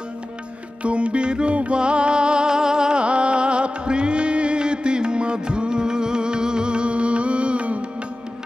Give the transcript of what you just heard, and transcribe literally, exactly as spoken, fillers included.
ತುಂಬಿರುವ ಪ್ರೀತಿ ಮಧು.